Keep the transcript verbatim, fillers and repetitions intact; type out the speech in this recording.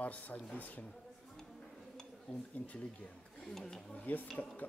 War es ein bisschen unintelligent, kann man sagen. Jetzt.